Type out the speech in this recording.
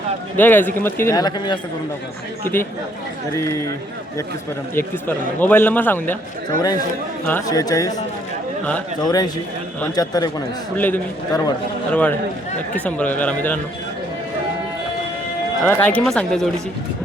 द्या, घ्यायची किंमत किती? याला कमी जास्त करून टाकू. किती? तरी 31 पर्यंत. 31 पर्यंत. मोबाईल नंबर सांगून द्या. 84 46 84 75 19. कुठले तुम्ही? तरवड. तरवाड. नक्की संपर्क करा मित्रांनो. आता काय किंमत सांगताय जोडीची?